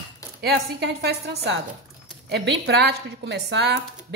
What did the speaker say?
É assim que a gente faz trançado, ó. É bem prático de começar.